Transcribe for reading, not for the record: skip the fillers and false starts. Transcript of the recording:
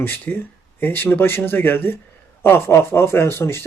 Diye. Şimdi başınıza geldi. Af af af en son işte.